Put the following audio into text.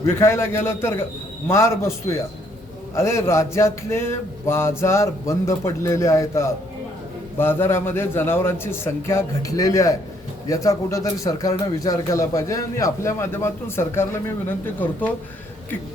विकायला गेलं तर मार बसतो या. अरे, राज्यातले बाजार बंद पडलेले आहेत. आज बाजारामध्ये जनावरांची संख्या घटलेली आहे. याचा कुठंतरी सरकारनं विचार केला पाहिजे आणि आपल्या माध्यमातून सरकारला मी विनंती करतो की.